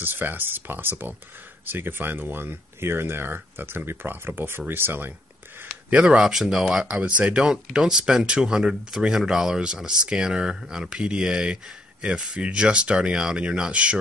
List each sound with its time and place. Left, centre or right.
0.0 s speech: right
5.9 s speech: centre